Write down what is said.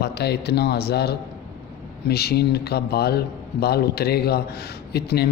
पता है इतना हज़ार मशीन का बाल उतरेगा इतने।